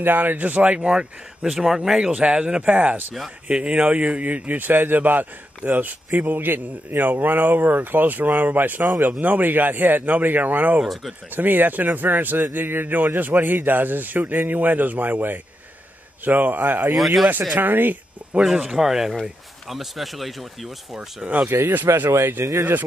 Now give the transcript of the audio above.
Down there, just like Mr. Mark Magels has in the past. Yeah. You know, you said about people getting, you know, run over or close to run over by snowmobiles. Nobody got hit. Nobody got run over. That's a good thing. To me, that's an inference that you're doing just what he does, is shooting innuendos my way. So, are you a U.S. attorney? Where's this card at, honey? I'm a special agent with the U.S. Forest Service. Okay, you're a special agent. You're just